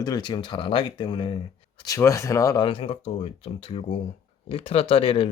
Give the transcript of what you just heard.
지금 잘 안 하기 때문에 지워야 되나? 라는 생각도 좀 들고, 1테라짜리를.